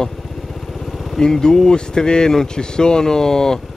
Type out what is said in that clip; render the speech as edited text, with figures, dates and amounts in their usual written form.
industrie, non ci sono.